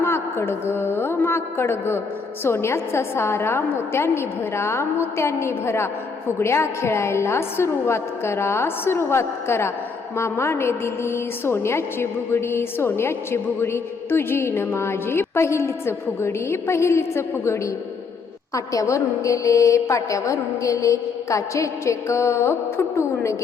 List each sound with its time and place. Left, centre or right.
0.0 s a woman's voice: left